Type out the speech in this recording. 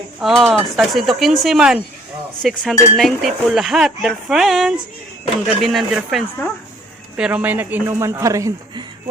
Oh, tag 115 man. 690 po lahat, dear friends. Ang gabi ng dear friends, no? Pero may nag-inuman pa rin.